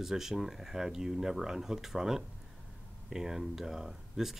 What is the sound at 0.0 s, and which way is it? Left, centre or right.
Speech, centre.